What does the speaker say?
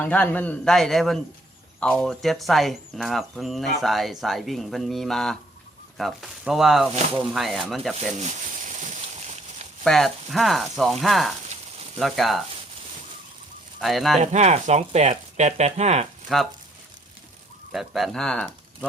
างท่านเพิ่นได้เพิ่นเอาเจ็ดใส่นะครับเพิ่นในสายวิ่งเพิ่นมีมา ครับ เพราะว่าของผมให้อ่ะมันจะเป็น8525แล้วก็ ไอ้นั่น 8528 885 ครับ885